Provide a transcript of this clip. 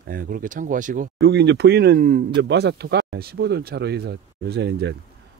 그렇게 참고하시고, 여기 이제 보이는 이제 마사토가 15돈 차로 해서 요새는 이제